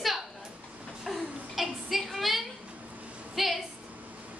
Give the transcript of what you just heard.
So, examine this.